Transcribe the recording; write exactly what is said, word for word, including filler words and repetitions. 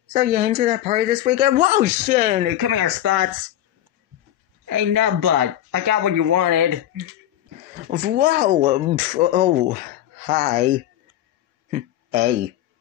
So you into that party this weekend? Whoa, shit! Come here, Spots. Hey, Nutbutt, I got what you wanted. Whoa! Oh, hi. Hey.